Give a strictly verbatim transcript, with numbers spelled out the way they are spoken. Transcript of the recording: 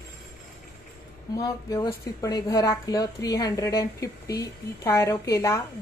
मग व्यवस्थितपणे घर आखलं. Three hundred and fifty इथं ॲरो केला.